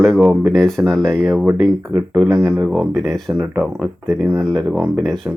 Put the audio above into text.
Combination അല്ല, എവിടെയും കിട്ടൂല അങ്ങനെ ഒരു കോമ്പിനേഷൻ കേട്ടോ. ഒത്തിരി നല്ലൊരു കോമ്പിനേഷൻ.